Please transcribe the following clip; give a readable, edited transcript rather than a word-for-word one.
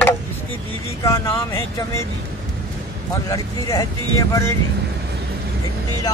इसकी बीवी का नाम है चमेली और लड़की रहती है बरेली। हिंदी।